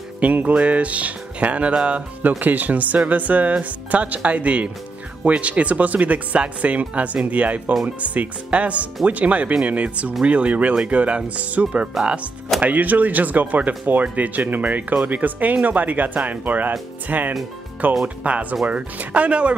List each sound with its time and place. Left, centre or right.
0.2 s speech: right
2.4 s speech: right
12.6 s speech: right